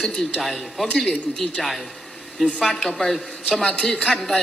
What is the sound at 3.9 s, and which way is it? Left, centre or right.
Speech, left.